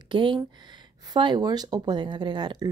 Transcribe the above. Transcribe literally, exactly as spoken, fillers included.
Gain Fireworks o pueden agregar.